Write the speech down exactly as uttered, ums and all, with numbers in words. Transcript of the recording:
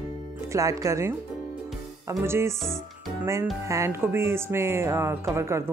Flat कर रही हूँ। अब मुझे इस मैं हैंड को भी इसमें कवर कर दूँ।